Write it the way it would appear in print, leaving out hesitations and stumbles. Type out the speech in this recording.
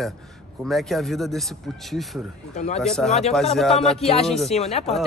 Como é que é a vida desse putífero? Então não adianta o cara botar uma maquiagem em cima, né, porra?